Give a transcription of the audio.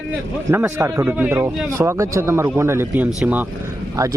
નમસ્કાર ખેડૂત મિત્રો, સ્વાગત છે તમારું ગોંડલ એપીએમસીમાં. આજે.